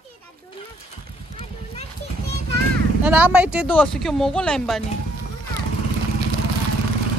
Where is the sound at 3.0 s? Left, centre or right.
Centre.